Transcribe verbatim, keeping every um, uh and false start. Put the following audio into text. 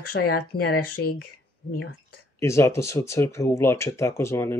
Saját nyereség miatt. I zato se u crkve uvlače takozvane.